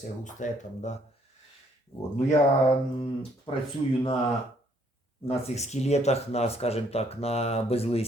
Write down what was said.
Густе там, да. От. Ну, я працюю на цих скелетах, скажімо так, на безлисті.